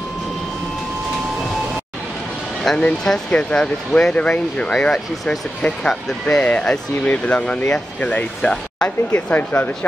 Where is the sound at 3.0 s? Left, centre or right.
Centre.